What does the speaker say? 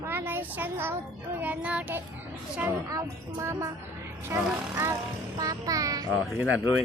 Manay, shout out Kuya Nori. Shout out Mama. Shout out Papa. Oh, sige na, drawing.